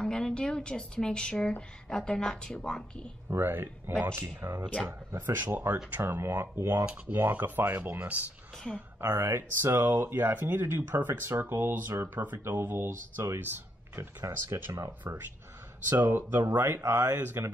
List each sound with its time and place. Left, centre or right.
0.0 s a woman's voice: centre
3.3 s speech: right
14.7 s speech: right
16.0 s speech: right